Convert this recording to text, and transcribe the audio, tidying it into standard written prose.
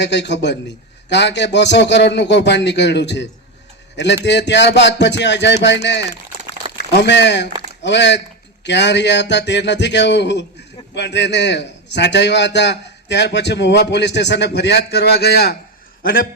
કંઈ ખબર નહીં, કારણ કે 200 કરોડનું કૌભાંડ નીકળ્યું છે. એટલે તે ત્યારબાદ પછી અજયભાઈને અમે હવે ક્યાં રહ્યા હતા તે નથી કહેવું, પણ તેને સાચવ્યા હતા. ત્યાર પછી મહુવા પોલીસ સ્ટેશને ફરિયાદ કરવા ગયા અને.